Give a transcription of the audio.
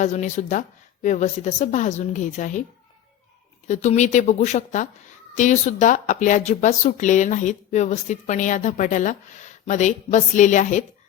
बाजूने सुद्धा व्यवस्थित असं भाजून घ्यायचं आहे. तर तुम्ही ते बघू शकता, तीळ सुद्धा आपले अजिबात सुटलेले नाहीत, व्यवस्थितपणे या धपाट्याला मध्ये बसलेले आहेत.